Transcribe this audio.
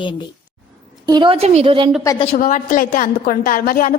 ఈ రోజు మీరు రెండు పెద్ద శుభవార్తలు అయితే అందుకుంటారు. మరి.